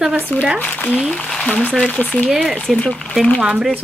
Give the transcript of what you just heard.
Esta basura y vamos a ver qué sigue. Siento que tengo hambre.